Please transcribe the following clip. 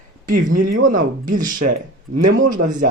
Півмільйона більше не можна взяти.